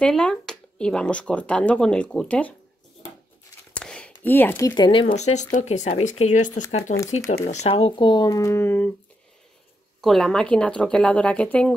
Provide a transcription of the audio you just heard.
Tela y vamos cortando con el cúter. Y aquí tenemos esto, que sabéis que yo estos cartoncitos los hago con la máquina troqueladora que tengo.